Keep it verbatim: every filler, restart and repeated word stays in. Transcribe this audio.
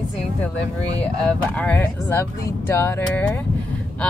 Delivery of our lovely daughter.